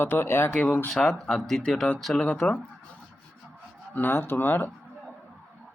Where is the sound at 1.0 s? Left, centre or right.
Centre.